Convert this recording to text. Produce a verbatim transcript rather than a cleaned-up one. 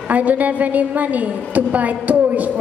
I don't have any money to buy toys.